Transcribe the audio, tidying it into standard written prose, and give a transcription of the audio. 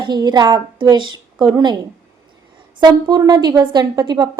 राग द्वेष करू नये. संपूर्ण दिवस गणपती बाप्पा.